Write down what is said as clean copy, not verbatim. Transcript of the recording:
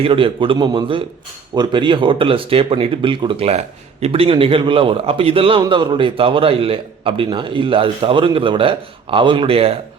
நடிகருடைய குடும்பம் வந்து ஒரு பெரிய ஹோட்டலில் ஸ்டே பண்ணிட்டு பில் கொடுக்கல, இப்படிங்கிற நிகழ்வுலாம் வரும். அப்போ இதெல்லாம் வந்து அவர்களுடைய தவறாக இல்லை அப்படின்னா இல்லை, அது தவறுங்கிறத விட அவர்களுடைய